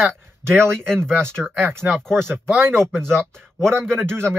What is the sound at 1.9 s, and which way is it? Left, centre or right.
Speech, centre.